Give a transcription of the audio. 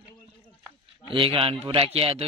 एक रन पूरा किया।